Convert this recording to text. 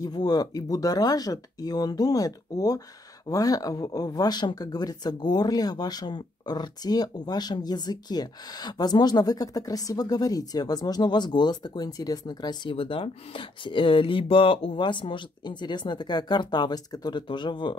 Его и будоражит, и он думает о вашем, как говорится, горле, о вашем рте, о вашем языке. Возможно, вы как-то красиво говорите, возможно, у вас голос такой интересный, красивый, да? Либо у вас, может, интересная такая картавость, которая тоже